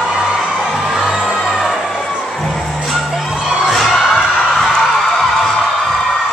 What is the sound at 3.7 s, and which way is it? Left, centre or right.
Crowd, centre.